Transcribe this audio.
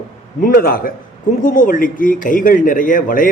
முன்னதாக குங்குமவல்லிக்கு கைகள் நிறைய வளையல்.